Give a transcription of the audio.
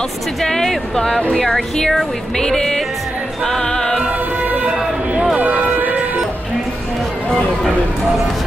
Else today, but we are here, we've made it. Whoa.